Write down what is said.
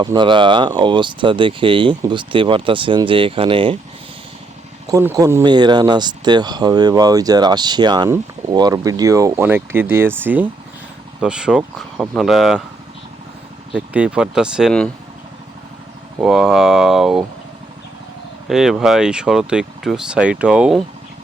আপনারা অবস্থা দেখেই বুঝতেই পারতাছেন যে এখানে কোন কোন মেয়েরা নাচতে হবে বা ওই যে রাশিয়ান, ওর ভিডিও অনেকটি দিয়েছি। দর্শক আপনারা দেখতেই পারতাছেন। ওয়াও, এ ভাই শরত একটু সাইড হও।